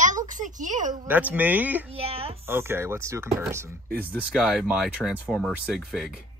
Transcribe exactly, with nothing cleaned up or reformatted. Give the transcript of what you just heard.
That looks like you. That's me? Yes. Okay, let's do a comparison. Is this guy my Transformer Sig Fig?